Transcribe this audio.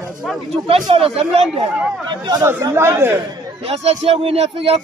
Ithi unkantolo zemlandela. YaseThekwini yafika.